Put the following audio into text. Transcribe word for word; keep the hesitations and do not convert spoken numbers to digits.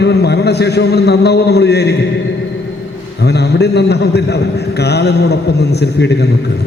അവൻ മരണശേഷം നന്നാവും നമ്മൾ വിചാരിക്കും. അവൻ അവിടെ നന്നാവുന്നില്ല, അവൻ കാലനോടൊപ്പം നിന്ന് സെൽഫി എടുക്കാൻ നോക്കുകയാണ്.